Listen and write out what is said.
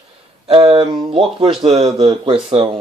Logo depois da coleção